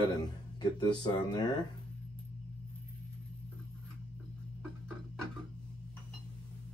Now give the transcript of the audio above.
And get this on there.